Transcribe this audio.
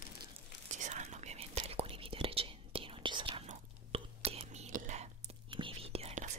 Ci saranno ovviamente alcuni video recenti, non ci saranno tutti e mille i miei video nella